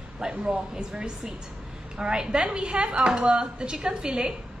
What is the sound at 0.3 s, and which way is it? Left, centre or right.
Speech, right.